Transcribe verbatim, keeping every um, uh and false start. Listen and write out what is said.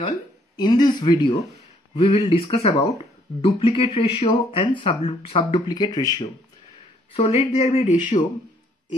In this video, we will discuss about duplicate ratio and sub subduplicate ratio. So let there be a ratio.